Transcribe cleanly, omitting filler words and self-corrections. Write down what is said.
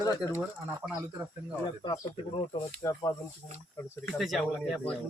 जातात वर आणि आपण आलो तर रस्त्याने गावात. आपण तिकडून होतो ना, त्या बाजून तिकडून. तिथं जावं लागतं या बाजूने.